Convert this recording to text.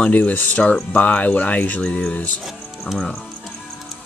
To do is start by, what I usually do is I'm gonna